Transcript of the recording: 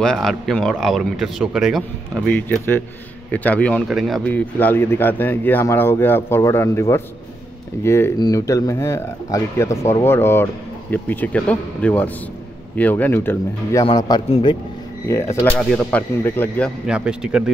हुआ है, RPM और our metre show करेगा। अभी जैसे ये चाबी ऑन करेंगे, अभी फ़िलहाल ये दिखाते हैं, ये हमारा हो गया forward and reverse, ये न्यूट्रल में है, आगे किया तो फॉरवर्ड और ये पीछे किया तो रिवर्स, ये हो गया न्यूट्रल में। ये हमारा पार्किंग ब्रेक, ये ऐसा लगा दिया तो पार्किंग ब्रेक लग गया। यहाँ पे स्टिकर दी।